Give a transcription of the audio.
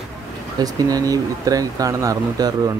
പിന്നെ ഞാൻ ഈ ഇത്രയും കാണുന്ന 606 രൂപ.